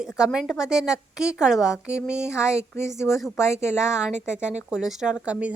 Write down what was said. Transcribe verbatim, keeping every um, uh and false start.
कमेंटमध्ये नक्की कळवा की मी हा एकवीस दिवस उपाय केला आणि त्याच्याने कोलेस्ट्रॉल कमी.